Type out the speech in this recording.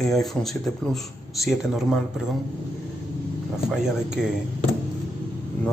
iPhone 7 Plus, 7 normal, perdón. La falla de que no.